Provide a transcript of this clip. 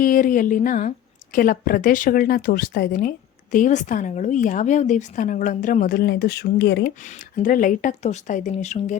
ಶೃಂಗೇರಿಯಲ್ಲಿನ ಕೆಲ ಪ್ರದೇಶಗಳನ್ನ ತೋರಿಸ್ತಾ ಇದ್ದೀನಿ. ದೇವಸ್ಥಾನಗಳು ಯಾವ್ಯಾವ ದೇವಸ್ಥಾನಗಳು ಅಂದರೆ ಮೊದಲನೇದು ಶೃಂಗೇರಿ. ಅಂದರೆ ಲೈಟಾಗಿ ತೋರಿಸ್ತಾ ಇದ್ದೀನಿ ಶೃಂಗೇರಿ.